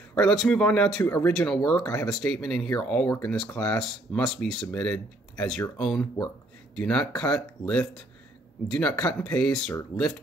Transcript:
All right, let's move on now to original work. I have a statement in here. All work in this class must be submitted as your own work. Do not cut, lift, do not cut and paste or lift,